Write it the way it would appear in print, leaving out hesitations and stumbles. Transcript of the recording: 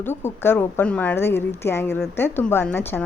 Cooker open ಮಾಡಿದ್ರೆ ಈ ರೀತಿ ಆಗಿರುತ್ತೆ. ತುಂಬ ಅನ್ನ ಚೆನ್ನಾಗಿ.